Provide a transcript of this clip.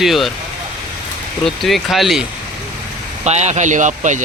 पृथ्वीवर, पृथ्वी खाली, पायाखाली बाप्पाच्या.